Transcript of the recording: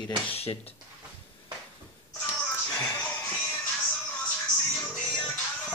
That shit.